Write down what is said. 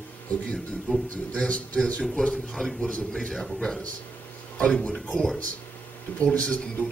Again, to answer your question, Hollywood is a major apparatus. Hollywood, the courts, the police system.